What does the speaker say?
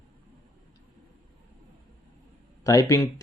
Taiping.